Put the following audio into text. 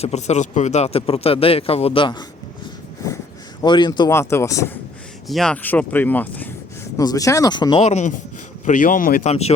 Про це розповідати, про те, де яка вода, орієнтувати вас, як, що приймати. Ну, звичайно, що норму прийому і там чи.